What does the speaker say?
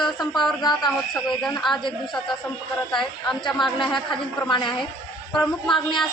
संपावर जात आहोत सगळेजण. आज एक दिवसाचा संप करत आहेत. आमच्या मागण्या ह्या खालीलप्रमाणे आहेत. प्रमुख मागणी.